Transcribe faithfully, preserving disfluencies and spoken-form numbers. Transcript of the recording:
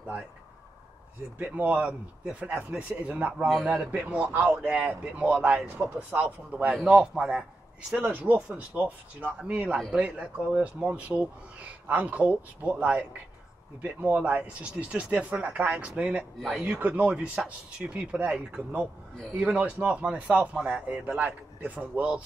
Like, there's a bit more um, different ethnicities and that round Yeah. there, a bit more out there, a bit more like it's proper South underwear. Yeah. North man, eh, it's still as rough and stuff, do you know what I mean? Like Yeah. Blake Lecois, Monsell, and Coates, but like a bit more like it's just it's just different. I can't explain it. Yeah. Like you could know if you sat two people there, you could know. Yeah. Even though it's North man and South man, eh, it'd be like different worlds.